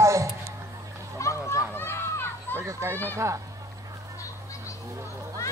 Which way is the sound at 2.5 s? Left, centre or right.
Right.